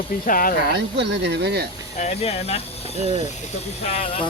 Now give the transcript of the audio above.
ปีชาเหรอ ขายังเปื้อนเลยเนี่ยเห็นไหมเนี่ย ไอ้เนี่ยนะ เออ ไอ้ตัวปีชาเหรอ